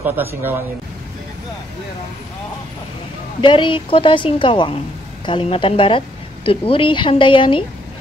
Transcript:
Kota Singkawang ini. Dari Kota Singkawang, Kalimantan Barat, Tut Wuri Handayani,